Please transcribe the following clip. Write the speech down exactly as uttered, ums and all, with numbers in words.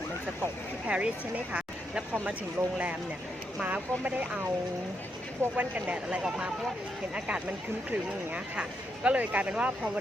มันจะตกที่ปารีสใช่ไหมคะ แล้วพอมาถึงโรงแรมเนี่ยม้าก็ไม่ได้เอา พวกแว่นกันแดดอะไรออกมาเพราะว่าเห็นอากาศมันครึ้มๆอย่างเงี้ยค่ะ ก็เลยกลายเป็นว่าพอ